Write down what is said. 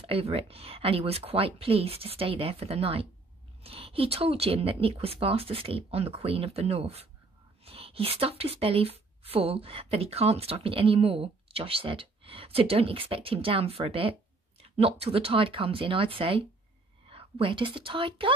Over it, and he was quite pleased to stay there for the night. He told Jim that Nick was fast asleep on the Queen of the North. He stuffed his belly full that he can't stuff in any more, Josh said. So don't expect him down for a bit. Not till the tide comes in, I'd say. Where does the tide go?